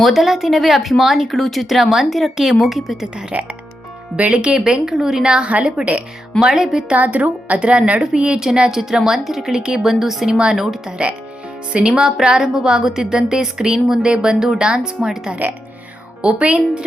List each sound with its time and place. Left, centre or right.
0.0 s speech: centre
3.3 s a woman's voice: right
4.3 s a woman's voice: centre
6.4 s a woman's voice: centre
6.9 s a woman's voice: right
7.6 s a woman's voice: right
9.8 s speech: centre
10.3 s a woman's voice: centre
16.2 s speech: right